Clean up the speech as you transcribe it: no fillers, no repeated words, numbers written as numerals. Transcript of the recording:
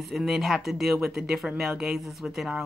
And then have to deal with the different male gazes within our